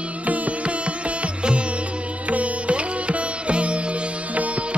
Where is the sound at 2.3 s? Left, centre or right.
Right.